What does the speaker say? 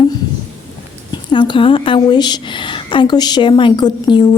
နောက်က I wish I could share my good news.